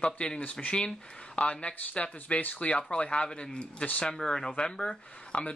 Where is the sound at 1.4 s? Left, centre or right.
Left.